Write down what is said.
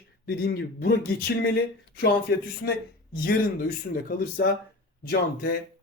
Dediğim gibi buna geçilmeli. Şu an fiyat üstünde, yarın da üstünde kalırsa Cante.